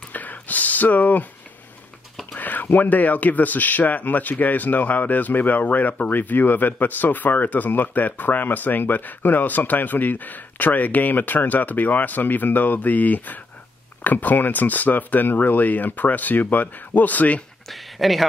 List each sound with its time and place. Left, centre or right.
0.1 s a sound: left
2.3 s speech: left
17.6 s speech: centre